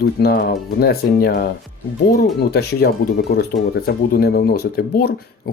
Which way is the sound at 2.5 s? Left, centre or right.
Left.